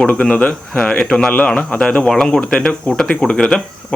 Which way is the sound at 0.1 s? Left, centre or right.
Left.